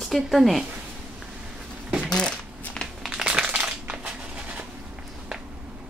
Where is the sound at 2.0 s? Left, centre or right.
Centre.